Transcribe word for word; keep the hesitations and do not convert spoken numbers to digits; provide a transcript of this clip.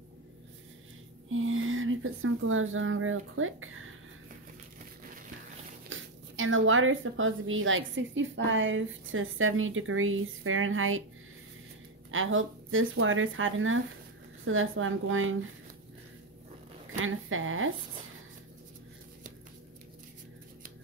And let me put some gloves on real quick. And the water is supposed to be like sixty-five to seventy degrees Fahrenheit. I hope this water is hot enough, so that's why I'm going kind of fast.